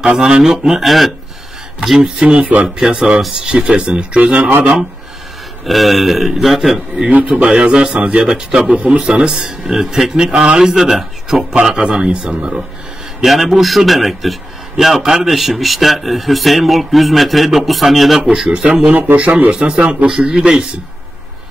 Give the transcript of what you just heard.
Kazanan yok mu? Evet. Jim Simons var, piyasaların şifresini çözen adam. Zaten YouTube'a yazarsanız ya da kitap okumuşsanız teknik analizde de çok para kazanan insanlar var. Yani bu şu demektir. Ya kardeşim işte Hüseyin Bolt 100 metreyi 9 saniyede koşuyor. Sen bunu koşamıyorsan sen koşucu değilsin.